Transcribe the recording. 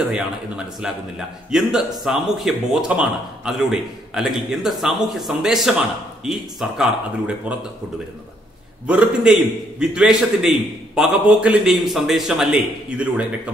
എന്ന് മനസ്സിലാകുന്നില്ല. എന്ത് സാമൂഹ്യ ബോധമാണ് അതിലൂടെ, അല്ലെങ്കിൽ എന്ത് സാമൂഹ്യ സന്ദേശമാണ് ഈ സർക്കാർ അതിലൂടെ പുറത്ത് കൊണ്ടുവരുന്നത്? വെറുപ്പിന്റെയും വിദ്വേഷത്തിന്റെയും പകപോക്കലിന്റെയും സന്ദേശമല്ലേ ഇതിലൂടെ വ്യക്തം?